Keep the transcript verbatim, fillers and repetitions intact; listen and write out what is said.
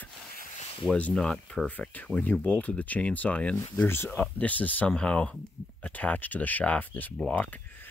Was not perfect. When you bolted the chainsaw in, there's uh, this is somehow attached to the shaft, this block.